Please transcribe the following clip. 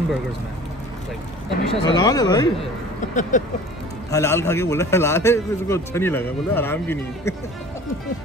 Burgers, man. Like हमेशा हलाल है भाई। हलाल खा के बोला हलाल है, तो इसको अच्छा नहीं लगा, बोला आराम भी नहीं है।